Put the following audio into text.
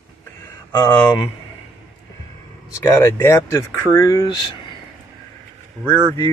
It's got adaptive cruise, rear view.